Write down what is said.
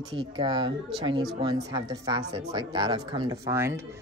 Antique Chinese ones have the facets like that, I've come to find.